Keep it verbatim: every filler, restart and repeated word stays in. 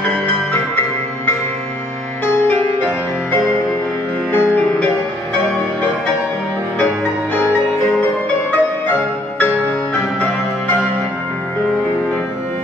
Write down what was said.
(no speech)